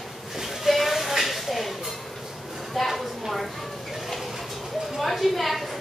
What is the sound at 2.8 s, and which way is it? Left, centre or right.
Speech, centre.